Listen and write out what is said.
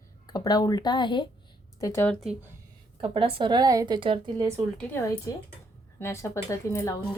कपडा उलटा आहे त्याच्यावरती, कपडा सरळ आहे त्याच्यावरती लेस उलटी ठेवायची आणि अशा पद्धतीने लावून.